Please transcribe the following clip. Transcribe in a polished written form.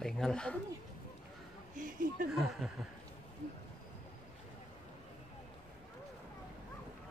Ingal.